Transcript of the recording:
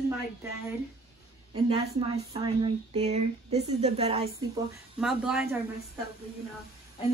My bed, and that's my sign right there. This is the bed I sleep on. My blinds are messed up, but you know. And